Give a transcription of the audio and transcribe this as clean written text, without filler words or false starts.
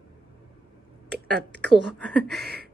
Cool.